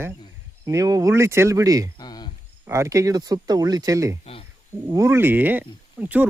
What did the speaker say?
ನೀವು ಉರುಳಿ ಚೆಲ್ಬಿಡಿ, ಅಡಿಕೆ ಗಿಡದ ಸುತ್ತ ಉರುಳಿ ಚೆಲ್ಲಿ, ಉರುಳಿ ಒಂಚೂರು.